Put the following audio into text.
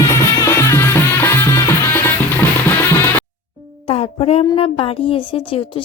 তারপরে আমরা বাড়ি এসে যেহেতু